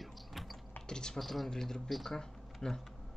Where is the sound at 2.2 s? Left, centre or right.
Centre.